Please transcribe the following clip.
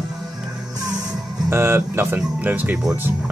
Nothing. No skateboards.